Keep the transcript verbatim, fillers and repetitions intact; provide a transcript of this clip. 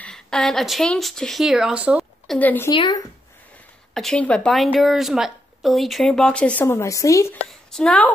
And I changed to here also. And then here, I changed my binders, my Elite Trainer boxes, some of my sleeve. So now